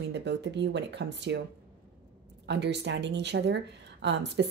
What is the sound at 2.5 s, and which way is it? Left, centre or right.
Speech, right.